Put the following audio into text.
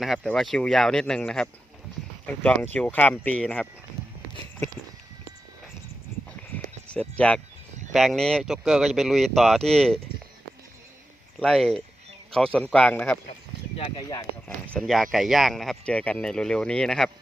นะครับ แต่ว่าคิวยาวนิดนึงนะครับ ต้องจองคิวข้ามปีนะครับ เสร็จจากแปลงนี้จ็อกเกอร์ก็จะไปลุยต่อที่ ไร่เขาสวนกวางนะครับ สัญญาไก่ย่างครับ สัญญาไก่ย่างนะครับ เจอกันในเร็วๆนี้นะครับ